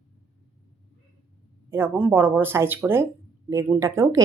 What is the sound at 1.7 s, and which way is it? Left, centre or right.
A woman's voice, centre.